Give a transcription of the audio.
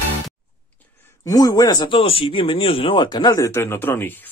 Muy buenas a todos y bienvenidos de nuevo al canal de Technotronic.